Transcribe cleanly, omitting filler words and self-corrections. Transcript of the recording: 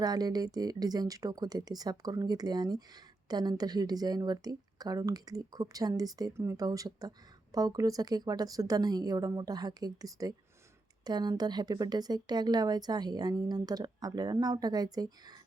आलेले ते डिझाईनचे टोक होते ते साफ करून घेतले आणि त्यानंतर ही डिझाईनवरती काढून घेतली. खूप छान दिसते, तुम्ही पाहू शकता. पाव किलोचा केक वाटतसुद्धा नाही, एवढा मोठा हा केक दिसतोय. त्यानंतर हॅपी बर्थडेचा एक टॅग लावायचा आहे आणि नंतर आपल्याला नाव टाकायचं आहे.